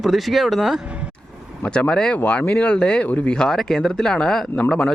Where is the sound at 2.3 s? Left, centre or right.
Left.